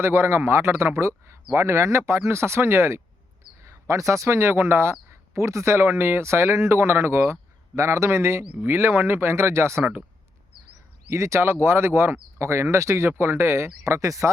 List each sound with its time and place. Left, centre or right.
0.0 s speech: right
3.6 s speech: right
11.1 s speech: right
13.8 s speech: right